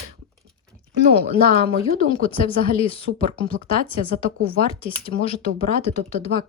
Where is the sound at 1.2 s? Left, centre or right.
Right.